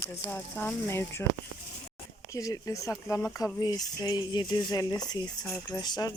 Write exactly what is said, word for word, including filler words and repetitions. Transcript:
De zaten mevcut. Kilitli saklama kabı ise yedi yüz elli C C arkadaşlar.